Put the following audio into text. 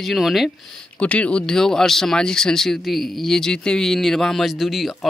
जिन्होंने कुटीर उद्योग और सामाजिक संस्कृति, ये जितने भी निर्वाह मजदूरी।